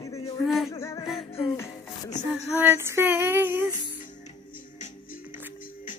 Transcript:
Heart's face.